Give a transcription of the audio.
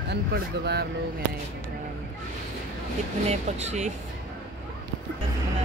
अनपढ़ गवार लोग हैं भगवान, कितने पक्षी।